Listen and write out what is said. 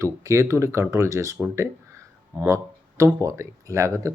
కేతుని control చేసుకుంటే మొత్తం పోతాయి, లేకపోతే.